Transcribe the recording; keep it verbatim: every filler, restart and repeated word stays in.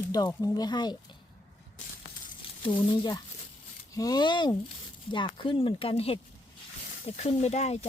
อีกดอกหนึ่งไว้ให้ ดูนี่จ้ะ แห้ง อยากขึ้นเหมือนกันเห็ด แต่ขึ้นไม่ได้จ้ะ